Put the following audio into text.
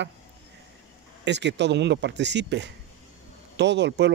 Es que todo el mundo participe, todo el pueblo.